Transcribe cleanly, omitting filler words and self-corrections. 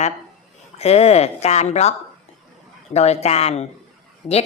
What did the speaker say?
ครับ คือการบล็อก โดยการ ยึด